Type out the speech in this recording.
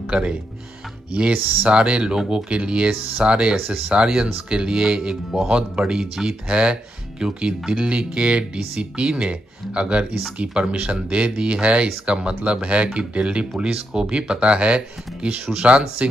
करे। ये सारे लोगों के लिए, सारे एसएसआरियंस के लिए एक बहुत बड़ी जीत है, क्योंकि दिल्ली के डीसीपी ने अगर इसकी परमिशन दे दी है, इसका मतलब है कि दिल्ली पुलिस को भी पता है कि सुशांत सिंह।